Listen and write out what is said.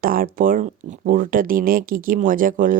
তারপর পুরোটা দিনে কী কী মজা করলাম।